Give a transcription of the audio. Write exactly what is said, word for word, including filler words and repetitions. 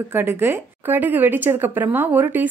கடுகு. கடுகு வெடிச்சதுக்கப்புறமா ஒரு டீ